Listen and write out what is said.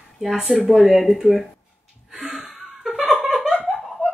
Jaser bolje edituje.